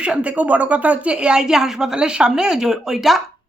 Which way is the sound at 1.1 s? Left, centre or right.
Right.